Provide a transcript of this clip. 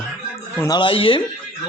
ઉનાળો આવી ગયો એમ?